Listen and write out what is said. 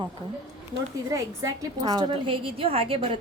ನೋಡ್ತಿದ್ರೆ exactly poster ಅಲ್ಲಿ ಹೇಗಿದೆಯೋ ಹಾಗೆ ಬರುತ್ತೆ.